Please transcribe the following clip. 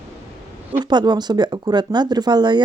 Tu wpadłam sobie akurat na drwala.